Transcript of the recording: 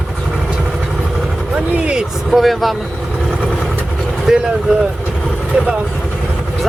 No nic, powiem wam tyle, że chyba.